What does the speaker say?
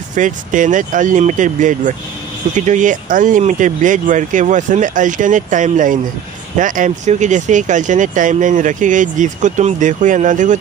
Fate Stay Night Unlimited Blade Work, क्योंकि जो ये unlimited blade work है वो असल में अल्टरनेट टाइमलाइन है। यहाँ MCU के जैसे एक अल्टरनेट टाइमलाइन रखी गई जिसको तुम देखो या ना देखो।